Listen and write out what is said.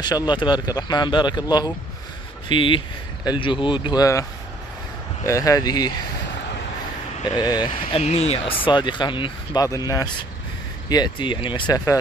شاء الله تبارك الرحمن، بارك الله في الجهود وهذه النية الصادقة من بعض الناس، يأتي يعني مسافات.